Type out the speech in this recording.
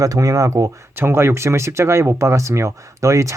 동행하고 정과 욕심을 십자가에 못 박았으며 너희.